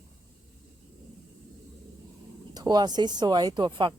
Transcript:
ถั่วสวยๆถั่วฝัก